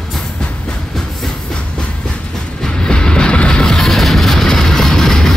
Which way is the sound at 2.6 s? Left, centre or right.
Centre.